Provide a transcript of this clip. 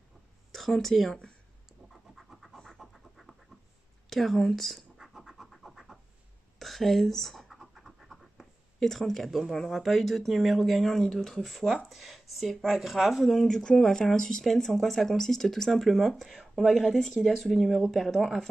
31, 40, 13 et 34. Bon, on n'aura pas eu d'autres numéros gagnants ni d'autres fois. C'est pas grave. Donc, du coup, on va faire un suspense. En quoi ça consiste tout simplement. On va gratter ce qu'il y a sous les numéros perdants afin